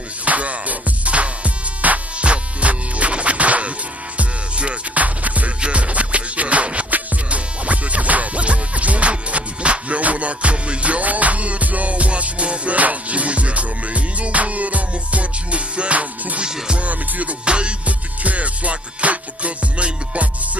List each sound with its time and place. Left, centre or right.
0.2 s music: right
17.5 s music: right
18.2 s music: right